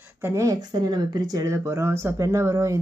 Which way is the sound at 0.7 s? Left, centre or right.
Right.